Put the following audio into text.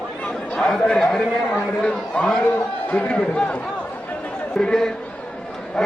அத்தனை அருமையான மாடு, மாடு வெற்றி பெற்றது.